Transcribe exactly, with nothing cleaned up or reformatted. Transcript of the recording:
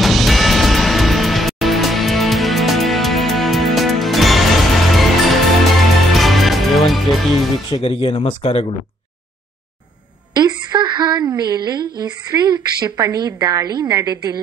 A one K T V ವೀಕ್ಷಕರಿಗೆ ನಮಸ್ಕಾರಗಳು. Isfahan ಮೇಲೆ ಇಸ್ರೇಲ್ ಕ್ಷಿಪಣಿ ದಾಳಿ ನಡೆದಿಲ್ಲ.